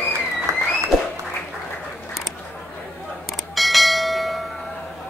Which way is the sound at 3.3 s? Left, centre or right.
Centre.